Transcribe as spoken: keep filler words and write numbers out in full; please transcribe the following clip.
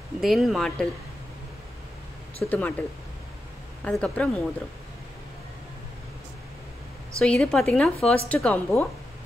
தென் மாட்டல், சுத்து மாட்டல், அதுக்கப்புறம் மோதிரம். ஸோ இது பார்த்திங்கன்னா ஃபர்ஸ்ட்டு காம்போ.